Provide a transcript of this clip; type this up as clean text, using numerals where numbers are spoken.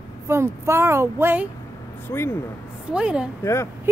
From far away? Sweden. Sweden? Yeah.